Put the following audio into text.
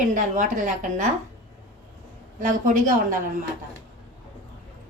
ఉండాలి, వాటర్ లేకుండా ఇలాగ పొడిగా ఉండాలన్నమాట.